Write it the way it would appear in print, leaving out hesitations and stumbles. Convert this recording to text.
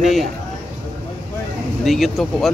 Ni di gyud to kuan.